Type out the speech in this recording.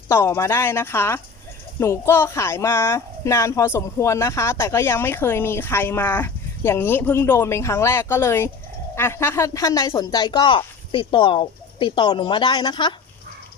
ต่อมาได้นะคะ หนูก็ขายมานานพอสมควรนะคะ แต่ก็ยังไม่เคยมีใครมา อย่างนี้เพิ่งโดนเป็นครั้งแรกก็เลยอ่ะถ้าท่านใดสนใจก็ติดต่อหนูมาได้นะคะ